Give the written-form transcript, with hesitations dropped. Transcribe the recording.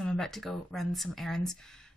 I'm about to go run some errands.